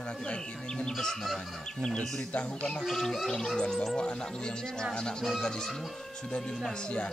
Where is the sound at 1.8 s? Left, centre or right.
Centre.